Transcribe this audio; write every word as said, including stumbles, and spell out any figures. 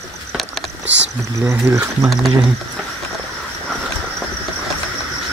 বিসমিল্লাহির রহমানির রহিম।